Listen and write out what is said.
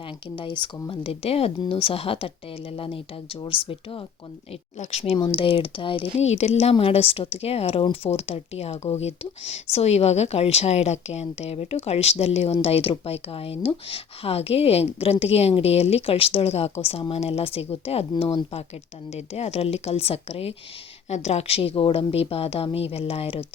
ಬ್ಯಾಂಕಿಂದ ಇಸ್ಕೊಂಬಂದಿದ್ದೆ. ಅದನ್ನು ಸಹ ತಟ್ಟೆಯಲ್ಲೆಲ್ಲ ನೀಟಾಗಿ ಜೋಡಿಸ್ಬಿಟ್ಟು ಹಾಕ್ಕೊಂಡು ಲಕ್ಷ್ಮಿ ಮುಂದೆ ಇಡ್ತಾ ಇದ್ದೀನಿ. ಇದೆಲ್ಲ ಮಾಡೋಷ್ಟೊತ್ತಿಗೆ ಅರೌಂಡ್ 4:30 ಆಗೋಗಿತ್ತು. ಸೊ ಇವಾಗ ಕಳಶ ಇಡೋಕ್ಕೆ ಅಂತ ಹೇಳ್ಬಿಟ್ಟು ಕಳಶದಲ್ಲಿ ಒಂದು 5 ರೂಪಾಯಿ ಕಾಯಿನ್ನು, ಹಾಗೆ ಗ್ರಂಥಿಗೆ ಅಂಗಡಿಯಲ್ಲಿ ಕಳಶದೊಳಗೆ ಹಾಕೋ ಸಾಮಾನೆಲ್ಲ ಸಿಗುತ್ತೆ, ಅದನ್ನು ಒಂದು ಪ್ಯಾಕೆಟ್ ತಂದಿದ್ದೆ. ಅದರಲ್ಲಿ ಕಲ್ಲು ಸಕ್ಕರೆ, ದ್ರಾಕ್ಷಿ, ಗೋಡಂಬಿ, ಬಾದಾಮಿ ಇವೆಲ್ಲ ಇರುತ್ತೆ.